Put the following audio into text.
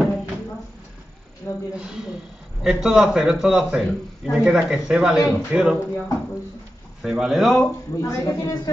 No tiene símbolo. Esto da 0, esto da 0. Y me queda que C vale 2, ¿sí o no? C vale 2. A ver qué tienes que